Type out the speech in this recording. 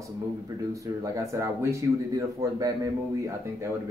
Movie producer. Like I said, I wish he would have did a fourth Batman movie. I think that would have